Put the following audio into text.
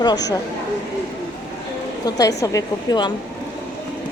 Proszę. Tutaj sobie kupiłam.